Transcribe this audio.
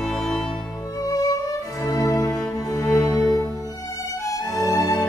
(no speech)